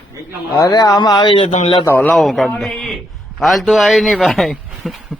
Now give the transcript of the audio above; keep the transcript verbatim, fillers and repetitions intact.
અરે આમાં આવી જાય, તમે લેતા આવો, લાવો હું કાઢી દઉં. હાલ તું આવી નહીં ભાઈ.